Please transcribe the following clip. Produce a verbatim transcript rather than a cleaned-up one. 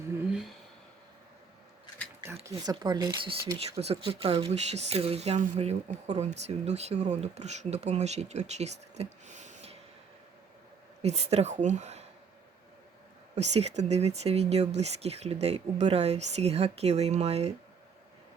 Так, я запалюю цю свічку, закликаю вищі сили, янголів, охоронців, духів роду, прошу, допоможіть очистити від страху. Усіх, хто дивиться відео, близьких людей, убираю всі гаки, виймаю.